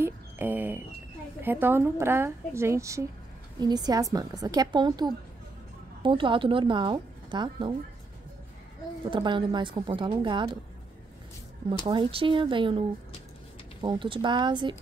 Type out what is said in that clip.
Retorno pra gente iniciar as mangas. Aqui é ponto alto normal, tá? Não tô trabalhando mais com ponto alongado. Uma correntinha, venho no ponto de base.